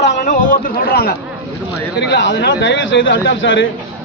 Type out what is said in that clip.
ஒவ்வொருத்தரும் சொல்றாங்க, சரிங்களா? அதனால தயவு செய்து அல்தாப் சார்.